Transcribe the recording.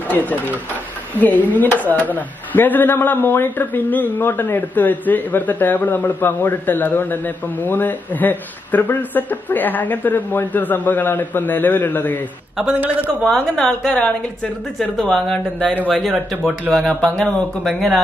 വെച്ചത് ഗെയിമിങ്ങിന്റെ സാധനം ഗൈസ്. പിന്നെ നമ്മളെ മോണിറ്റർ പിന്നെ ഇങ്ങോട്ട് തന്നെ എടുത്തു വെച്ച് ഇവിടുത്തെ ടേബിൾ നമ്മളിപ്പോ അങ്ങോട്ട് ഇട്ടല്ല, അതുകൊണ്ട് തന്നെ ഇപ്പൊ 3 ട്രിപ്പിൾ സെറ്റപ്പ് അങ്ങനത്തെ ഒരു മോണിറ്റർ സംഭവങ്ങളാണ് ഇപ്പൊ നിലവിലുള്ളത് ഗൈസ്. അപ്പൊ നിങ്ങൾ ഇതൊക്കെ വാങ്ങുന്ന ആൾക്കാരാണെങ്കിൽ ചെറുത് ചെറുത് വാങ്ങാണ്ട് എന്തായാലും വലിയൊരൊറ്റ ബോട്ടിൽ വാങ്ങാം. അപ്പൊ അങ്ങനെ നോക്കുമ്പോ എങ്ങനെ